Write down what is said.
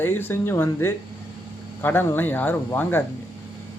தயவு செஞ்சு வந்து கடன்லாம் யாரும் வாங்காதீங்க.